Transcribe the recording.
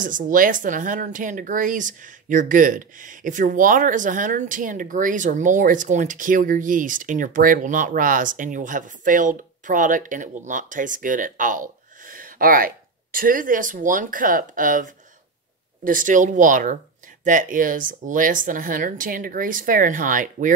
It's less than 110 degrees, you're good. If your water is 110 degrees or more, it's going to kill your yeast and your bread will not rise and you'll have a failed product and it will not taste good at all. All right, to this 1 cup of distilled water that is less than 110 degrees Fahrenheit, we